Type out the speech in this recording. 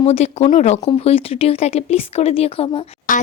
মধ্যে কোনো রকম ভুল ত্রুটি হয়ে থাকলে প্লিজ করে দিও ক্ষমা।